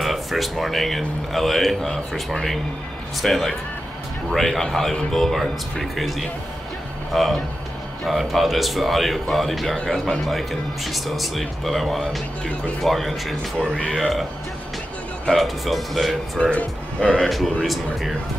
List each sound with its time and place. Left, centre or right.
0.0 s speech: centre
13.6 s speech: left
13.9 s speech: centre
15.2 s speech: centre
16.3 s speech: left